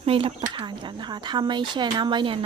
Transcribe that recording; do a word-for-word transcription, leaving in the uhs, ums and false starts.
ไม่รับประทานกันนะคะ ถ้าไม่แช่น้ำไว้เนี่ย